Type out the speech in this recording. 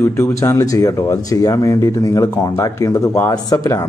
YouTube channel ചെയ്യാട്ടോ. അത് ചെയ്യാൻ വേണ്ടിയിട്ട് നിങ്ങൾ കോൺടാക്ട് ചെയ്യേണ്ടത് വാട്സപ്പിലാണ്.